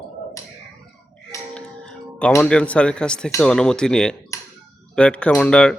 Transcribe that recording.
Commandant স্যারের কাছ থেকে অনুমতি নিয়ে প্যারেড কমান্ডার।